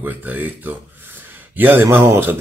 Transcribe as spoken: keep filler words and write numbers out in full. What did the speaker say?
Cuesta esto. Y además vamos a